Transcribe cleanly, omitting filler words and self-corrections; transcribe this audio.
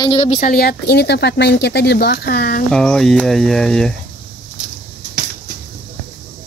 Kalian juga bisa lihat ini tempat main kita di belakang. Oh iya.